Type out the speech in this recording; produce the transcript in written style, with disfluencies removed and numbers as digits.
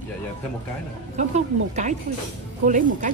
Dạ, thêm một cái nữa. Không, không, một cái thôi. Cô lấy một cái.